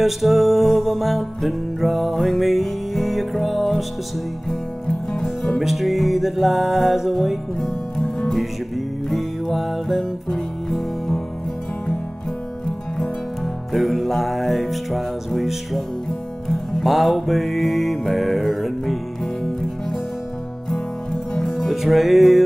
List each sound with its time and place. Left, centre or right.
0.0 s music: centre
5.2 s music: centre
5.6 s music: centre
13.7 s music: centre
20.7 s music: centre
21.5 s music: centre